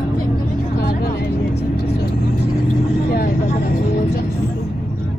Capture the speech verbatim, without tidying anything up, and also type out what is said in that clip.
Qarlar əriyəcək. Sonra yayda biraz olacaq su.